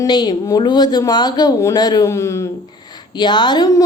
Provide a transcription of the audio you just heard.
உன்னை முழுவதுமாக உணரும். யாரும்.